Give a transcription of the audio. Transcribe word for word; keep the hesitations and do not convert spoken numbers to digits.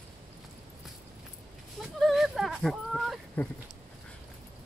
มันลื่นอ่ะโอ๊ย